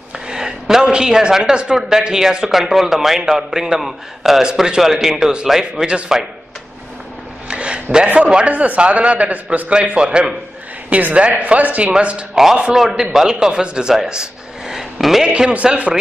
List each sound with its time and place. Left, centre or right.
0.3 s speech: centre
7.4 s a sound: right
8.5 s a man's voice: right
10.9 s a man's voice: right
12.7 s a man's voice: centre
15.2 s a man's voice: centre